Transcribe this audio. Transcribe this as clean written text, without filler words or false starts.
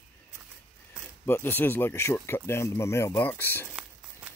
But this is like a shortcut down to my mailbox.